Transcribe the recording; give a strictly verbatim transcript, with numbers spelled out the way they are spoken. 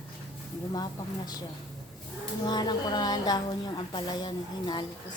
Gumapang na siya. Kinuhanan ko na ng dahon yung ampalaya na hinali ko.